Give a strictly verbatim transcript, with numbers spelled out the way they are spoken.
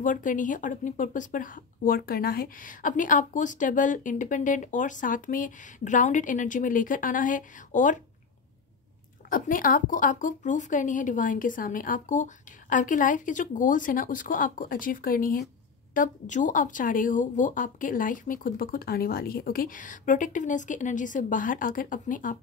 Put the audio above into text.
Work करनी है और अपनी पर्पस पर वर्क करना है। अपने आप को स्टेबल, इंडिपेंडेंट और साथ में ग्राउंडेड एनर्जी में लेकर आना है और अपने आप को आपको प्रूव करनी है डिवाइन के सामने। आपको आपके लाइफ के जो गोल्स है ना उसको आपको अचीव करनी है, तब जो आप चाह रहे हो वो आपके लाइफ में खुद ब खुद आने वाली है। ओके, प्रोटेक्टिवनेस के एनर्जी से बाहर आकर अपने आप।